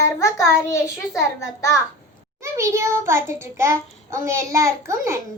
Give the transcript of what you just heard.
சர்வ காரியேஷு சர்வதா. இந்த வீடியோவை பார்த்துட்டு இருக்க உங்க எல்லாருக்கும் நன்றி.